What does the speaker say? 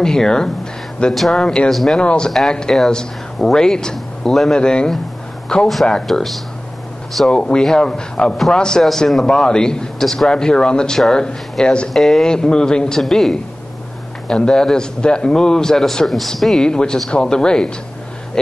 Here, the term is minerals act as rate limiting cofactors. So we have a process in the body described here on the chart as A moving to B. And that moves at a certain speed, which is called the rate.